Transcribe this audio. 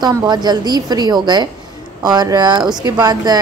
तो हम बहुत जल्दी फ्री हो गए और उसके बाद।